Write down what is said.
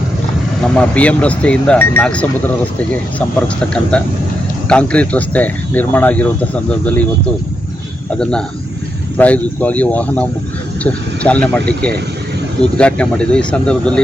ನಮ್ಮ BM ರಸ್ತೆಯಿಂದ ನಾಗಸಮುದ್ರ ರಸ್ತೆಗೆ ಸಂಪರ್ಕಿಸ್ತಕ್ಕಂಥ ಕಾಂಕ್ರೀಟ್ ರಸ್ತೆ ನಿರ್ಮಾಣ ಆಗಿರುವಂಥ ಸಂದರ್ಭದಲ್ಲಿ ಇವತ್ತು ಅದನ್ನು ಪ್ರಾಯೋಗಿಕವಾಗಿ ವಾಹನ ಚಾಲನೆ ಮಾಡಲಿಕ್ಕೆ ಉದ್ಘಾಟನೆ ಮಾಡಿದ್ವಿ. ಈ ಸಂದರ್ಭದಲ್ಲಿ.